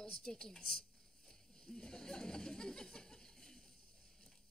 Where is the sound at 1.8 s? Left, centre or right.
Centre.